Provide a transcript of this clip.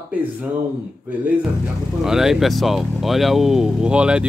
Pezão, beleza? Olha aí, pessoal, olha o rolê de